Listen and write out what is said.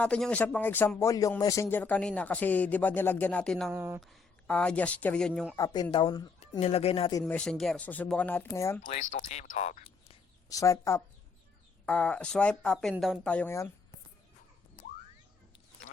Natin yung isa pang example, yung Messenger kanina, kasi 'di ba nilagyan natin ng gesture yun, yung up and down, nilagay natin Messenger. So subukan natin ngayon. Play Store. Team Talk. Swipe up. Swipe up and down tayo ngayon.